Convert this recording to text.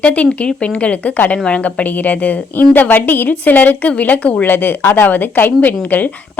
திட்டத்தின் கீழ் பெண்களுக்கு கடன் வழங்கப்படுகிறது. இந்த வட்டியில் சிலருக்கு விலக்கு உள்ளது. அதாவது கைம்பெண்கள்,